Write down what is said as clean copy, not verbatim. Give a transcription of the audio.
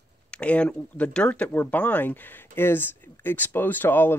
And the dirt that we're buying is exposed to all of